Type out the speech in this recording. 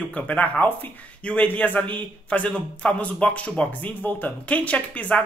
Campo era Ralf e o Elias ali fazendo o famoso box to box, indo e voltando. Quem tinha que pisar